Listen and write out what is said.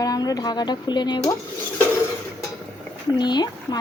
আমরা ঢাকাটা খুলে নেব, নিয়ে।